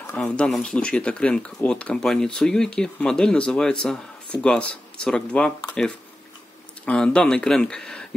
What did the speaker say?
В данном случае это кренк от компании Tsuyuki. Модель называется Fugas 42F. Данный кренк